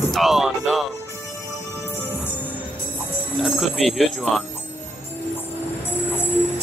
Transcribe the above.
Oh no. That could be a huge one.